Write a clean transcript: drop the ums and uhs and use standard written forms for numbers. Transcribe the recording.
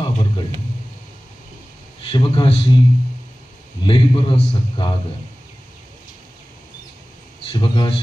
அவர்கள் சிவகாசி லேபரர்ஸுக்காக சிவகாசி.